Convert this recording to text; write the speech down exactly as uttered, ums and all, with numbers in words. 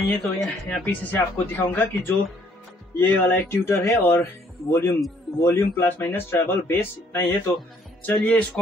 ये तो यहाँ पीछे से आपको दिखाऊंगा कि जो ये वाला एक ट्यूटर है और volume volume plus minus treble bass इतना ही है। तो चलिए इसको।